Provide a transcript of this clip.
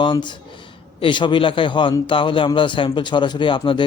এইসব এলাকায় হন, তাহলে আমরা স্যাম্পল সরাসরি আপনাদের।